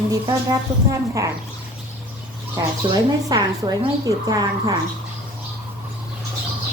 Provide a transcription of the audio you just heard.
นดีต้อนรับทุกท่านค่ะ ค่ะ สวยไม่ส่างสวยไม่จืดจางค่ะ